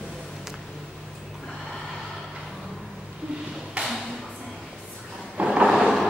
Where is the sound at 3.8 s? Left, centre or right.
Right.